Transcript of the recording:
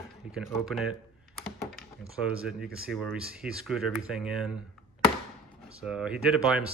You can open it and close it, and you can see where he screwed everything in. So he did it by himself.